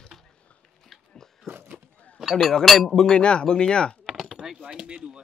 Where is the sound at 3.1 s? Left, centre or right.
Centre.